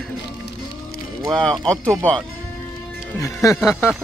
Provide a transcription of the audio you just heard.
Wow, Autobot.